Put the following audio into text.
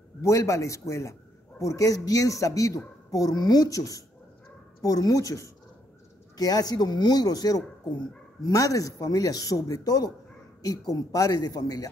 Vuelva a la escuela, porque es bien sabido por muchos, por muchos, que ha sido muy grosero con madres de familia sobre todo y con padres de familia.